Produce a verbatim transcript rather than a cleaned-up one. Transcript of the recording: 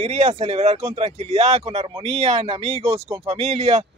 Celebrar con tranquilidad, con armonía, en amigos, con familia.